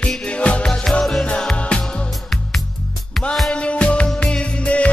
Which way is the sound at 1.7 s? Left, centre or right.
Centre.